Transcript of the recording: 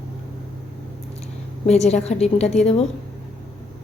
ভেজে রাখা ডিমটা দিয়ে দেবো।